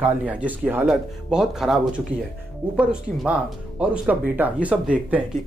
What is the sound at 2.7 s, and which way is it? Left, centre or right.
Speech, right.